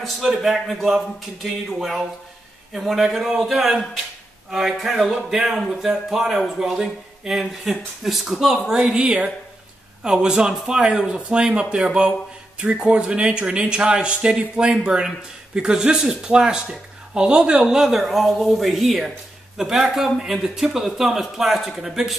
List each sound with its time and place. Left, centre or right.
0.0 s speech: centre